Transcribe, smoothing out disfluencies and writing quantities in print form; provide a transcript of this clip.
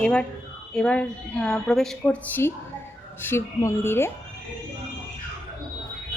এবার প্রবেশ করছি শিব মন্দিরে।